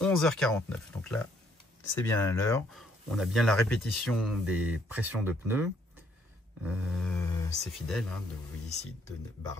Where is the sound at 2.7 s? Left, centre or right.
Centre.